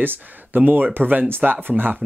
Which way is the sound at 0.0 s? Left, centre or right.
Right.